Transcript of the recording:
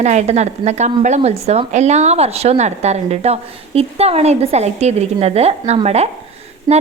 ആയിട്ട് നടത്തുന്ന കമ്പളം ഉത്സവം എല്ലാ വർഷവും നടത്താറുണ്ട് കേട്ടോ. ഇത്തവണ ഇത് സെലക്ട് ചെയ്തിരിക്കുന്നത് നമ്മുടെ